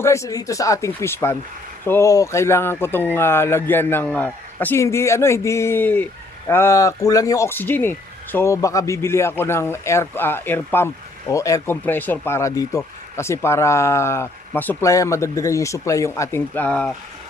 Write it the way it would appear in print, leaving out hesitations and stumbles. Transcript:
Guys, dito sa ating fish pond, so kailangan ko tong lagyan ng kasi hindi kulang yung oxygen eh. So baka bibili ako ng air pump o air compressor para dito kasi para masupply, madagdagan yung supply yung ating